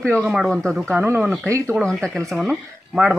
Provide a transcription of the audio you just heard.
ಉಪಯೋಗ ಮಾಡುವಂಥದ್ದು, ಕಾನೂನನ್ನು ಕೈಗೆ ತಗೊಳ್ಳುವಂಥ ಕೆಲಸವನ್ನು ಮಾಡಬಾರ್ದು.